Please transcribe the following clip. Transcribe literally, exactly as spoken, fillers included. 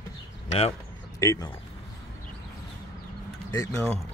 Now, eight mil. eight mil.